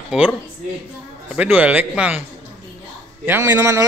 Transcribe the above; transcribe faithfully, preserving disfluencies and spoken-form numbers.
Pur. Tapi dua lek, Bang. Yang minuman.